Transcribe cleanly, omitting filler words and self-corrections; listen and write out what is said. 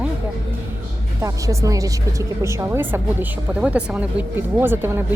Так, що знижечки тільки почалися, буде що подивитися, вони будуть підвозити, вони будуть.